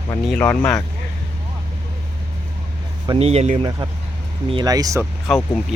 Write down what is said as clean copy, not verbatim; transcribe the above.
วันนี้ร้อนมาก วันนี้อย่าลืมนะครับ มีไลฟ์สดเข้ากลุ่มปิด